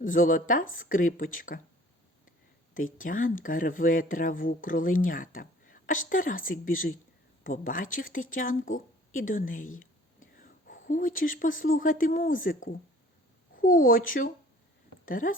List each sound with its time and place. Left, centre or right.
0.0 s speech: left
2.7 s speech: left
13.6 s speech: left